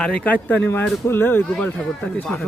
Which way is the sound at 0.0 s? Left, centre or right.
Centre.